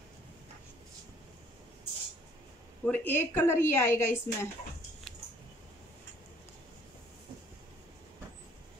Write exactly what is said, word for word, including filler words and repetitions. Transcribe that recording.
और एक कलर ये आएगा इसमें।